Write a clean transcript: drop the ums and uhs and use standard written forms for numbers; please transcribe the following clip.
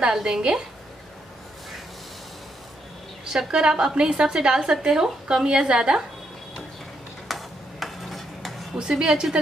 डाल देंगे। शक्कर आप अपने हिसाब से डाल सकते हो, कम या ज़्यादा। उसे भी अच्छी तरह।